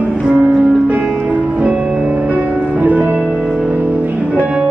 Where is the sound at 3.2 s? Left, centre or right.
Centre.